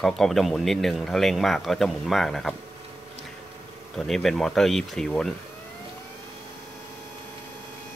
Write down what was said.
เขาก็จะหมุนนิดนึงถ้าเร่งมากก็จะหมุนมากนะครับ ตัวนี้เป็นมอเตอร์24 โวลต์